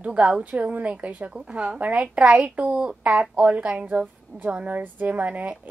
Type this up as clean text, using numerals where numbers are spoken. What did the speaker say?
ગાઉં છું એવું નહીં કહી શકું, પણ I try to tap all kind of genres જે મને.